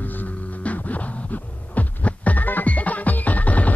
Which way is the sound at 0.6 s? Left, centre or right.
Left.